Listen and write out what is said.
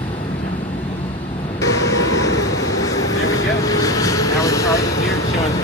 There we go. Now we're charging here. It's showing.